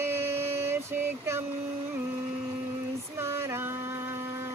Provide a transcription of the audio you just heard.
देशिकं स्मरामि।